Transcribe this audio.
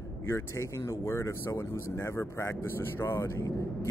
You're taking the word of someone who's never practiced astrology.